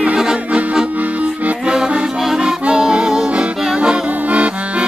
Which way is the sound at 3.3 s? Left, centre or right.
Right.